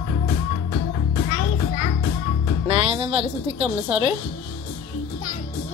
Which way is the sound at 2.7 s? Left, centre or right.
Centre.